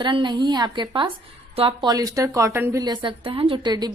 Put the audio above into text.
नहीं है आपके पास तो आप पॉलिस्टर कॉटन भी ले सकते हैं, जो टेडी।